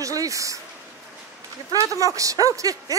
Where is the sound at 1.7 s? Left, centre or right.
Right.